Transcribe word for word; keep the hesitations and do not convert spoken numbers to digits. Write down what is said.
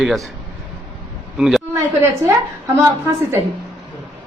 ঠিক আছে, তুমি অন্যায় করেছে, আমার ফাঁসি চাই।